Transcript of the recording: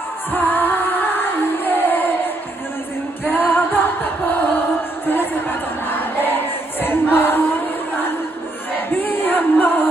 Ça y est, dans ta peau, c'est pas ton aller, c'est moi, mi amor.